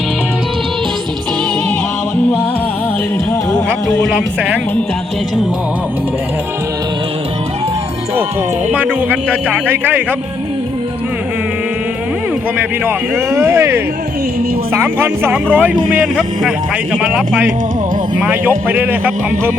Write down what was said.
14 กุมภาวันวาเลนไทน์ ดูครับดูลำแสง คนจากใจฉันมอบแด่เธอ โอ้โห มาดูกันจะๆใกล้ๆครับ อื้อหือพ่อแม่พี่น้องเอ้ย3,300 ลูเมนครับอ่ะใครจะมารับไป มายกไปได้เลยครับอำเภอ